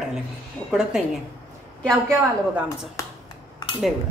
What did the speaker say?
उकडत नाही आहे. क्याव क्याव आलं बघा आमचं बेवडं.